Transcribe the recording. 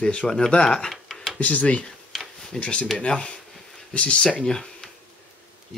This right now, this is the interesting bit now. This is setting your